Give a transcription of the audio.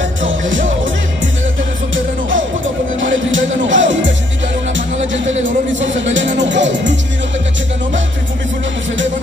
Qui nella terra sotterrano, poi dopo nel mare trivellano. Invece di dare una mano alla gente le loro risorse avvelenano. Luci di notte che accecano mentre i fumi sull'uomo si elevano.